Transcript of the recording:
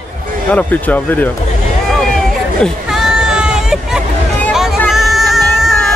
Not a picture, a video. Hi!